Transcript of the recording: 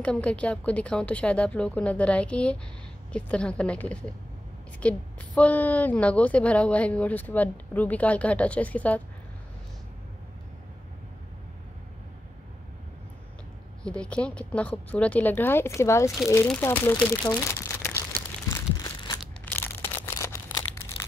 कम करके आपको दिखाऊं तो शायद आप लोगों को नज़र आए कि ये किस तरह का नेकलेस है। इसके फुल नगों से भरा हुआ है व्यूअर्स। उसके बाद रूबी का हल्का टच है इसके साथ। ये देखें कितना खूबसूरत ये लग रहा है। इसके बाद इसके इयरिंग्स मैं आप लोगों को दिखाऊं।